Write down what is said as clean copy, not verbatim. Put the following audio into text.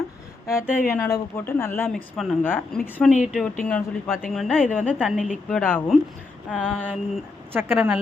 தேவையான அளவு போட்டு நல்லா மிக்ஸ் பண்ணுங்கள். மிக்ஸ் பண்ணிட்டு விட்டிங்கன்னு சொல்லி பார்த்தீங்கன்னா இது வந்து தண்ணி லிக்விட் ஆகும். சர்க்கரை நல்லா.